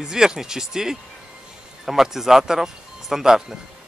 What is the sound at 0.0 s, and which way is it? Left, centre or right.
Speech, centre.